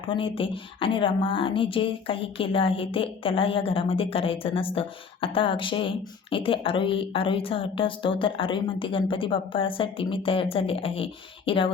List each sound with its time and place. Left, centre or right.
0.0 s speech: left